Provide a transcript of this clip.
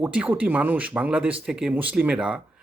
কোটি কোটি মানুষ বাংলাদেশ থেকে মুসলিমেরা।